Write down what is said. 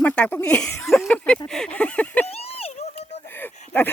มาตักตรงนี้ ตัก